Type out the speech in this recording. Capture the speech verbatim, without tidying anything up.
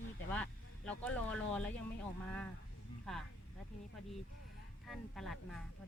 แต่ว่าเราก็รอรอแล้วยังไม่ออกมาค่ะ แล้วทีนี้พอดี ท่านปลัดมาพอ